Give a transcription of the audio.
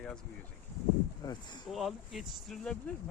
Beyaz büyüyecek. Evet. O alıp yetiştirilebilir mi?